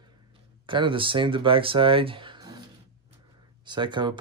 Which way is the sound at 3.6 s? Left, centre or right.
Centre.